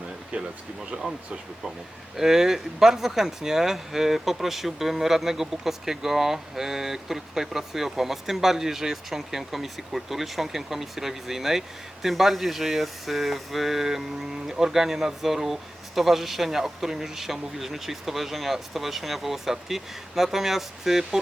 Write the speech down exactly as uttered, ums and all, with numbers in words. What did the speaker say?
Kielecki, może on coś by pomógł. Bardzo chętnie poprosiłbym radnego Bukowskiego, który tutaj pracuje, o pomoc, tym bardziej, że jest członkiem Komisji Kultury, członkiem Komisji Rewizyjnej, tym bardziej, że jest w organie nadzoru stowarzyszenia, o którym już dzisiaj mówiliśmy, czyli Stowarzyszenia, Stowarzyszenia Wołosatki. Natomiast